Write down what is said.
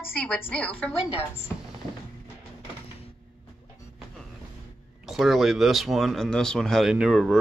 See what's new from Windows. Clearly this one and this one had a newer